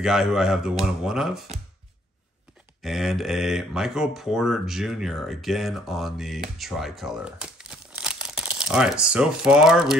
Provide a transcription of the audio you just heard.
Guy who I have the one of one of. And a Michael Porter Jr. again on the tricolor. All right, so far we